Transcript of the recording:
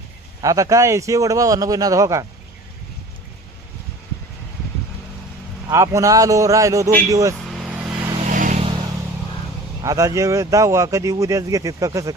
आता काय आहे, शेवट बाबा बहिणा हो का, आपण आलो राहिलो 2 दिवस. आता जे वेळेस दहावा कधी उद्याच घेतात का कसं.